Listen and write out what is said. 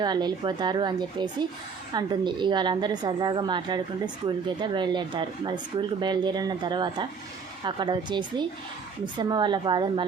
వాళ్ళు వెళ్ళిపోతారు అని చెప్పేసి అంటుంది. ఇక వాళ్ళందరూ సరదాగా మాట్లాడుకుంటూ స్కూల్కి అయితే బయలుదేరుతారు. మరి స్కూల్కి బయలుదేరిన తర్వాత అక్కడ వచ్చేసి మిస్సమ్మ వాళ్ళ ఫాదర్.